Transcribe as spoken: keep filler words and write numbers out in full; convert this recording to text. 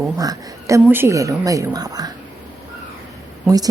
မှတန်ဖိုးရှိတယ်လို့မှတ်ယူမှာပါ။ငွေကြေး။